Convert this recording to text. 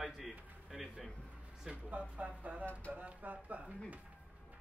ID, anything. Simple. What do you mean?